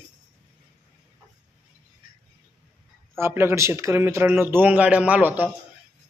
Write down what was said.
आपल्याकडे शेतकरी मित्रांनो दोन गाड्या माल होता.